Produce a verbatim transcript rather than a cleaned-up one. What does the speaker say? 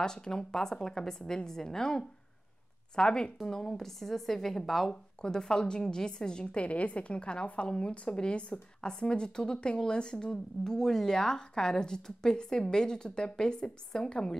Acha que não passa pela cabeça dele dizer não? Sabe? O não não precisa ser verbal. Quando eu falo de indícios de interesse aqui no canal, eu falo muito sobre isso. Acima de tudo, tem o lance do, do olhar, cara, de tu perceber, de tu ter a percepção que a mulher